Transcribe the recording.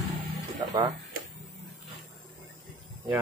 Kita ba?